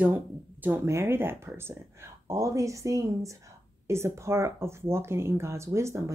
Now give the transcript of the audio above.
Don't marry that person. All these things is a part of walking in God's wisdom. But